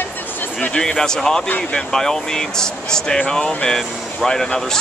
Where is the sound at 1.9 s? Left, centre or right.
Centre.